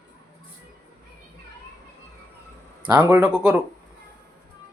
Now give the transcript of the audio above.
आंघोळ नको करू.